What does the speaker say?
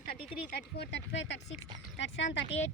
33, 34, 35, 36, 37, 38.